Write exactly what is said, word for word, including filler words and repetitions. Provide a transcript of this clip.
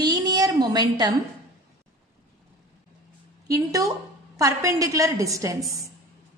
Linear momentum into perpendicular distance.